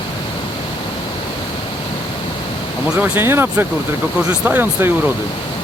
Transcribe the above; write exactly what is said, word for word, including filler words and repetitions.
A może właśnie nie na przekór, tylko korzystając z tej urody.